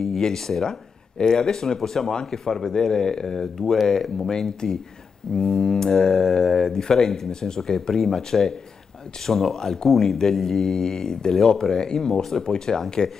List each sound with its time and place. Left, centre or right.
0.0 s speech: centre